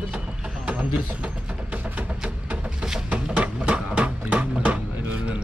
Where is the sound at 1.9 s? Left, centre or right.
Right.